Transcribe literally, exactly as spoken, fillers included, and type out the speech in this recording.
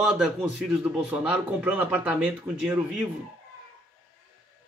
Moda com os filhos do Bolsonaro comprando apartamento com dinheiro vivo.